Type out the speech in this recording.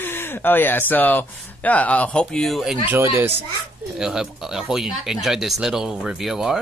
Oh yeah, so yeah, I hope you enjoyed this. I hope you enjoyed this little review of ours.